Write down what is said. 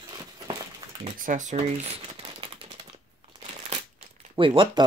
The accessories. Wait, what the?